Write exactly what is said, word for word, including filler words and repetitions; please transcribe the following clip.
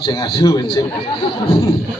Sing adu sing.